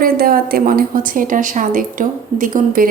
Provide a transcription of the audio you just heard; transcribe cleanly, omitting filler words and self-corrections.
দেওয়াতে মনে হচ্ছে এটার স্বাদ একটু দ্বিগুণ বেড়ে।